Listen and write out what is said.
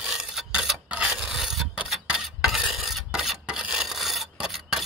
(no speech)